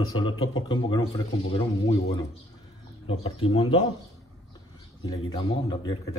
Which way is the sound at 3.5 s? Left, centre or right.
Left.